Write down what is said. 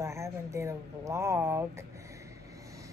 I haven't did a vlog.